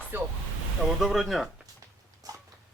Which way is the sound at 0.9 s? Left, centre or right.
Centre.